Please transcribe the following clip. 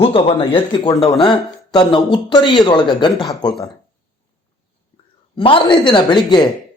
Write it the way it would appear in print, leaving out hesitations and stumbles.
ಭೂತವನ್ನು ಎತ್ತಿಕೊಂಡವನ ತನ್ನ ಉತ್ತರೀಯದೊಳಗೆ ಗಂಟು ಹಾಕ್ಕೊಳ್ತಾನೆ. ಮಾರನೇ ದಿನ ಬೆಳಿಗ್ಗೆ.